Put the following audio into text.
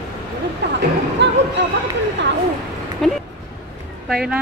Walang tao. Sahod ka. Bakit walang tao? Ano? Tayo na.